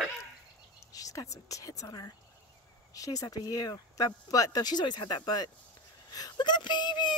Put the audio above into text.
She's got some tits on her. She's after you. That butt, though. She's always had that butt. Look at the baby.